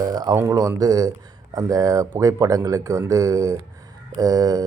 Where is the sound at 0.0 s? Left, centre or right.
Right.